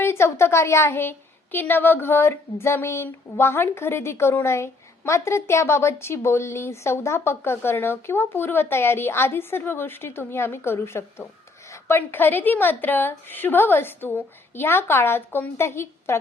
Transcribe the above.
चौथं कार्य आहे की नवं घर, जमीन, वाहन खरेदी करू नये. मात्र त्याबाबतची बोलणी, सौदा पक्क करणं किंवा पूर्वतयारी आदी सर्व गोष्टी तुम्ही आम्ही करू शकतो. पण खरेदी मात्र शुभ वस्तू या काळात कोणत्याही.